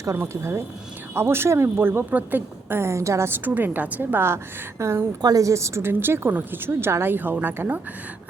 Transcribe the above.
কর্ম কীভাবে? অবশ্যই আমি বলবো প্রত্যেক যারা স্টুডেন্ট আছে বা কলেজের স্টুডেন্ট, যে কোনো কিছু যারাই হও না কেন।